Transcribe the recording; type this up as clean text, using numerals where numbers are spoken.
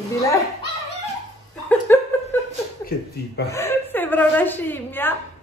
Che tipa. Sembra una scimmia.